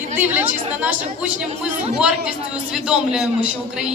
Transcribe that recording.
І дивлячись на наших учнів, ми з гордістю усвідомлюємо, що Україна.